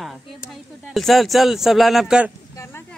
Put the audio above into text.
चल चल सब लाइन अप कर।